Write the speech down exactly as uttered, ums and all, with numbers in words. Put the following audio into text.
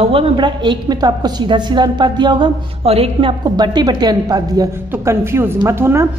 नौवा में बड़ा एक में तो आपको सीधा सीधा अनुपात दिया होगा और एक में आपको बटे बटे अनुपात दिया, तो कंफ्यूज मत होना।